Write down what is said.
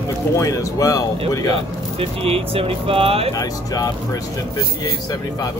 The coin as well. Yep, what do you got? 58.75. Nice job, Christian. 58.75.